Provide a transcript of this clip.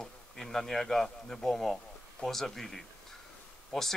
In na njega ne bomo pozabili.